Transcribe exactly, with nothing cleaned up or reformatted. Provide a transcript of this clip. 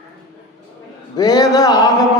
வேத ஆகம.